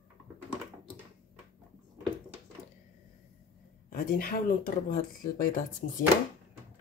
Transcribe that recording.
غادي نحاولوا نطربوا هاد البيضات مزيان.